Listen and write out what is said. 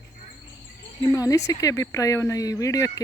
ನಿಮ್ಮ ಅನಿಸಿಕೆ, ಅಭಿಪ್ರಾಯವನ್ನು ಈ ವಿಡಿಯೋಕ್ಕೆ.